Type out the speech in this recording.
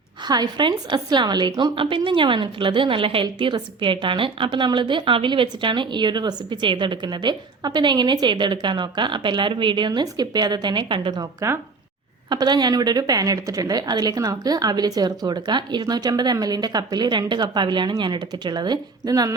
Hi friends, അസ്സലാമു അലൈക്കും. അപ്പോൾ ഇന്ന് ഞാൻ വന്നിട്ടുള്ളത് നല്ല ഹെൽത്തി റെസിപ്പി ആയിട്ടാണ്. അപ്പോൾ നമ്മളിത് അവിൽ വെച്ചിട്ടാണ് ഈ ഒരു റെസിപ്പി ചെയ്തെടുക്കുന്നത്. അപ്പോൾ ഇതെങ്ങനെ ചെയ്തെടുക്കാൻ നോക്കാം. അപ്പോൾ എല്ലാവരും വീഡിയോ ഒന്ന് സ്കിപ്പ് ചെയ്യാതെ തന്നെ കണ്ടു നോക്കാം. അപ്പോൾ ഇതാ ഞാനിവിടെ ഒരു പാൻ എടുത്തിട്ടുണ്ട്. അതിലേക്ക് നമുക്ക് അവിൽ ചേർത്ത് കൊടുക്കാം. 250 ml കപ്പിൽ 2 കപ്പ് അവിലാണ് ഞാൻ എടുത്തിട്ടുള്ളത്. ഇത് നന്നായി